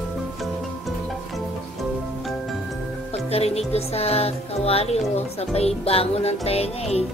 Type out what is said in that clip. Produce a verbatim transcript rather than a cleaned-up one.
Pagkarinig ko sa kawali, oh, sabay bangon ng tenga eh.